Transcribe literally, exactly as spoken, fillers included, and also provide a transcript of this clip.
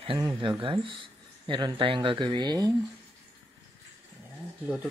Hello guys, meron tayong gagawin. Ayan, luto.